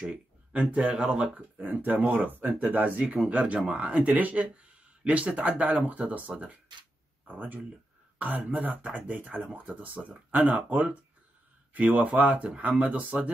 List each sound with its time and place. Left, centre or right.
0.1 s a sound: right
0.7 s speech: centre; by 2.5 s right
2.7 s speech: right